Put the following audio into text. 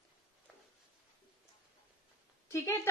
ठीक है।